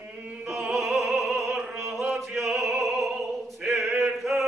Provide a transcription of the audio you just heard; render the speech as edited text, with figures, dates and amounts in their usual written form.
Տարածեալ ձեռքն։